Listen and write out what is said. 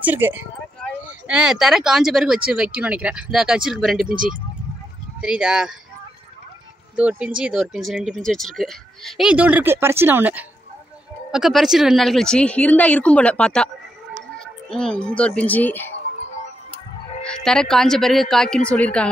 வச்சிருக்கு. தர காஞ்ச பிறகு வச்சு வைக்கணும்னு நினைக்கிறேன். இந்த வச்சிருக்கு ரெண்டு பிஞ்சு, தெரியுதா? இது ஒரு பிஞ்சு, இது ஒரு பிஞ்சு, ரெண்டு பிஞ்சு வச்சிருக்கு. ஏய், இது ஒன்று இருக்கு, பறிச்சுலாம் ஒன்று. அக்கா பறிச்சிரு 2 நாள் கழிச்சு இருந்தா இருக்கும் போல பார்த்தா. இது ஒரு பிஞ்சு. தர காஞ்ச பிறகு காய்க்குன்னு சொல்லியிருக்காங்க.